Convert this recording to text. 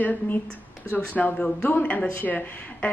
Het niet zo snel wilt doen en dat je